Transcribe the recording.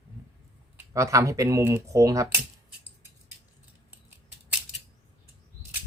ก็ทำให้เป็นมุมโค้งครับ